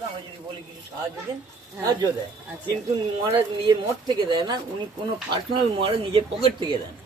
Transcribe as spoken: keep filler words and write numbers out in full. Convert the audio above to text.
আমরা যদি বলি কিছু সাহায্য দেন, সাহায্য দেয়, কিন্তু মহারাজ নিজের মঠ থেকে দেয় না, উনি কোনো পার্সোনাল মহারাজ নিজের পকেট থেকে দেন।